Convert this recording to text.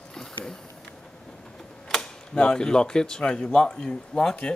Okay. Now lock it. Right, you lock it.